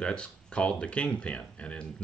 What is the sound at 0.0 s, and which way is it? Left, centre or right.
Speech, centre.